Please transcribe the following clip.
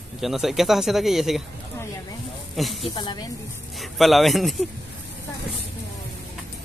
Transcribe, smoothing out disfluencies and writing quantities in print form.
Yo no sé, ¿qué estás haciendo aquí, Jessica? Ah, ya ven, aquí para la Bendy. Para la Bendy.